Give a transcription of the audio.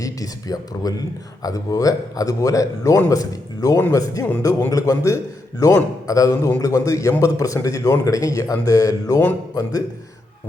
DTCP approval. அதுபோல் loan வசதியும் உண்டு. உங்களுக்கு வந்து லோன், அதாவது வந்து உங்களுக்கு வந்து 80% லோன் கிடைக்கும். அந்த லோன் வந்து.